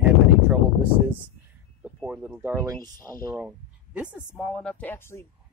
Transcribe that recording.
Have any trouble. This is the poor little darlings on their own. This is small enough to actually